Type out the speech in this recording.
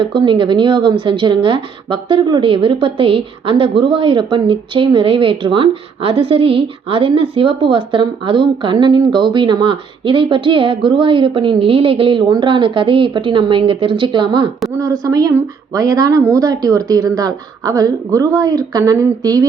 நீங்கள் விநியோகம் செஞ்சிருங்க. பக்தர்களுடைய விருப்பத்தை அந்த குருவாயூரப்பன் நிச்சயம் நிறைவேற்றுவான். அது சரி, அது என்ன சிவப்பு வஸ்திரம், அதுவும் கண்ணனின் கௌபீனமா? இதை பற்றிய குருவாயூரப்பனின் லீலைகளில் ஒன்றான கதையை பற்றி நம்ம இங்கே தெரிஞ்சுக்கலாமா? முன்னொரு சமயம் வயதான மூதாட்டி ஒருத்தி இருந்தாள். அவள் குருவாயூர் கண்ணனின் தீவிர